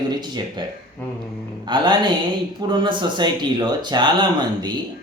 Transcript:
గురించి చెప్పారు. అలానే ఇప్పుడున్న సొసైటీలో చాలామంది.